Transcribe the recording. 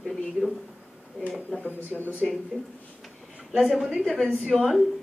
Peligro la profesión docente. La segunda intervención